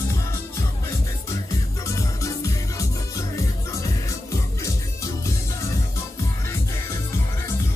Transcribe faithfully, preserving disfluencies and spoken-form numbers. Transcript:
(no speech)